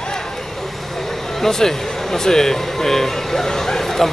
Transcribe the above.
No sé.